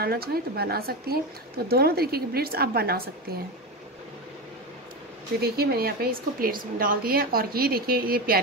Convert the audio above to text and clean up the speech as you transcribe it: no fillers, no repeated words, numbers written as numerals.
चाहें तो बना सकती हैं। तो दोनों तरीके के प्लेट्स आप बना सकते हैं। तो देखिए मैंने यहाँ पे इसको प्लेट्स में डाल दिया है और ये देखिए ये प्यारे।